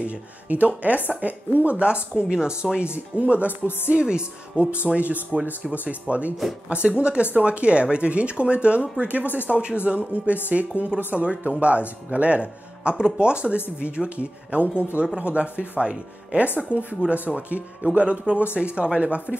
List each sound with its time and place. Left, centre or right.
0.0 s speech: right
2.9 s speech: right
10.7 s speech: left
11.1 s speech: right